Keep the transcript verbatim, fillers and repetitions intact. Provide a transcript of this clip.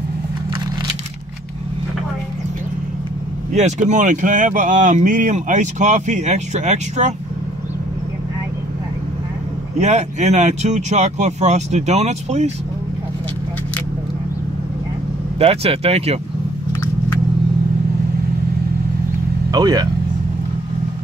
Yes, good morning. Can I have a uh, medium iced coffee, extra, extra? Medium ice, extra, extra. Yeah, and uh, two chocolate frosted donuts, please. Two chocolate frosted donuts. Yeah. That's it. Thank you. Oh, yeah.